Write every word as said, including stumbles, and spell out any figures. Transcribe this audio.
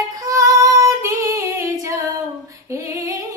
দেখা দিয়ে যাও। এ।